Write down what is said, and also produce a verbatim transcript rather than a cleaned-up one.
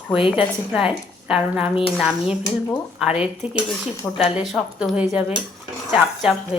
হয়ে গেছে প্রায়, কারণ আমি নামিয়ে ফেলবো। আর এর থেকে বেশি ফোটালে শক্ত হয়ে যাবে, চাপ চাপ হয়ে।